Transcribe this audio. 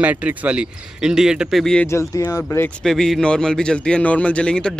Matrix वाली indicator पे भी ये जलती है और ब्रेक्स पे भी नॉर्मल भी जलती है। नॉर्मल जलेंगी तो।